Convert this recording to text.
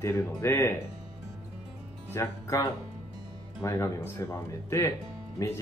てるので、若干前髪を狭めて目尻。